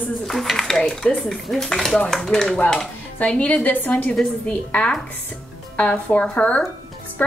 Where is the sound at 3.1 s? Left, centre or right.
Left.